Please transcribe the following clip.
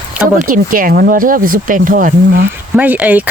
เธอบ่กินแกงมันบ่ เธอไปซุปแป้งทอดมันบ่ ไม่ ไอ้